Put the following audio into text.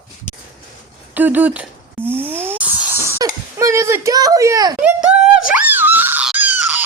Тудут. Мене затягує! Я теж!